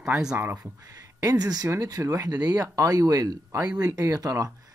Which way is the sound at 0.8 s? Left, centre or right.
Right.